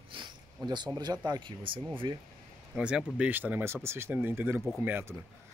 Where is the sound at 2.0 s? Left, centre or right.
Right.